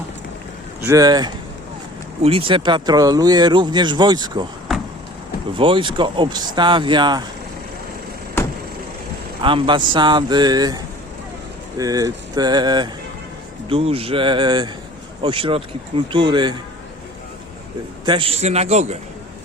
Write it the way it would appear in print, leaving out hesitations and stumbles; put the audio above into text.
Że ulice patroluje również wojsko. Wojsko obstawia ambasady, te duże ośrodki kultury, też synagogę.